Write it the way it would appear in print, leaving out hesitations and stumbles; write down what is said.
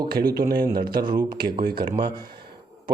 ખેડૂતોને નડતરરૂપ કે કોઈ ઘરમાં.